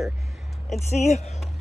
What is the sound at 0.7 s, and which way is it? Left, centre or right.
Speech, left.